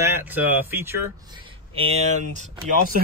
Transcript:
That feature. And you also